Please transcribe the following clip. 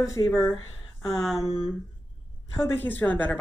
A fever. Hoping he's feeling better.